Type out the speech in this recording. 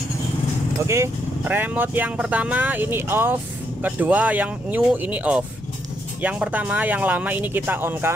Oke, remote yang pertama ini off, kedua yang new ini off. Yang pertama yang lama ini kita on kan.